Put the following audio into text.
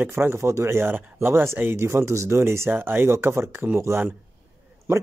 Frankfurt u ciyaara. Labadaas ayay Juventus dooneysaa ayagoo kafarka ka muuqdaan.